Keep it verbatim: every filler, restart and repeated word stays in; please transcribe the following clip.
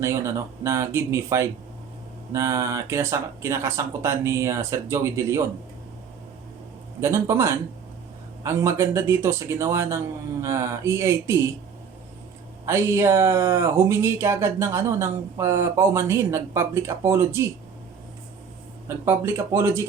Na yon, ano, na Give Me Five na kinasa- kinakasangkutan ni ah, Sir Joey De Leon. Ganun pa man, ang maganda dito sa ginawa ng ah, E A T ay ah, humingi kaagad ng ano ng ah, paumanhin, nag-public apology. Nag-public apology.